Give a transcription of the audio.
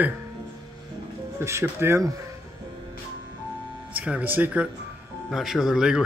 Just shipped in. It's kind of a secret. Not sure they're legal.